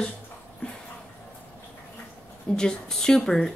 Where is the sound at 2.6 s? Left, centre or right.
Centre.